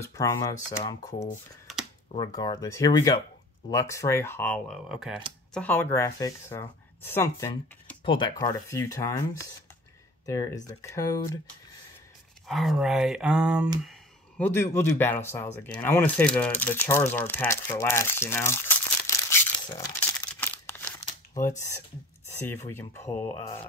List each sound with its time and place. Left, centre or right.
0.0 s speech: centre
1.7 s computer keyboard: centre
2.1 s speech: centre
12.4 s speech: centre
14.4 s speech: centre